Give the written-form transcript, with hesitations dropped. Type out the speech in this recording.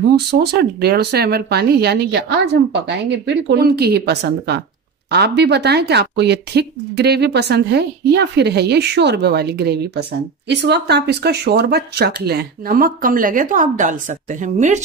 हूँ 100 से 150 ml पानी, यानी कि आज हम पकाएंगे बिल्कुल उनकी ही पसंद का। आप भी बताएं कि आपको ये थिक ग्रेवी पसंद है या फिर है ये शोरबे वाली ग्रेवी पसंद। इस वक्त आप इसका शोरबा चख लें, नमक कम लगे तो आप डाल सकते हैं, मिर्च।